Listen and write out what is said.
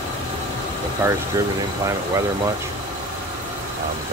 The car's driven in climate weather much.